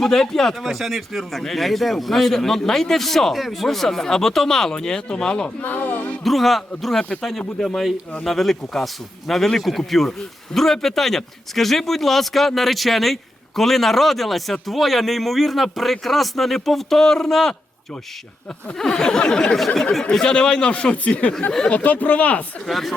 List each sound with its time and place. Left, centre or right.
0.0 s a man's voice: centre
4.7 s a sound: centre
5.6 s speech: left
6.2 s a man's voice: centre
18.8 s a sound: centre
20.1 s speech: centre
22.6 s a man's voice: centre